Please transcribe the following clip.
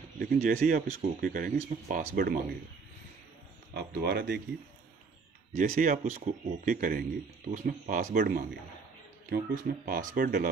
लेकिन जैसे ही आप इसको ओके करेंगे इसमें पासवर्ड मांगेगा। आप दोबारा देखिए, जैसे ही आप उसको ओके करेंगे तो उसमें पासवर्ड मांगेगा, क्योंकि उसमें पासवर्ड डला।